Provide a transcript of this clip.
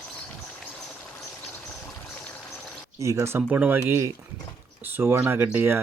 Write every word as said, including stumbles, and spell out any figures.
ಈಗ ಸಂಪೂರ್ಣವಾಗಿ ಸುವರ್ಣಗಡ್ಡೆಯ.